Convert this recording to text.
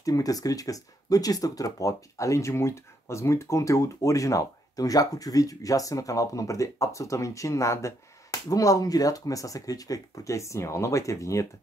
Tem muitas críticas, notícias da cultura pop, além de muito, mas muito conteúdo original. Então já curte o vídeo, já assina o canal para não perder absolutamente nada. E vamos lá, vamos direto começar essa crítica, porque assim, ó, não vai ter vinheta.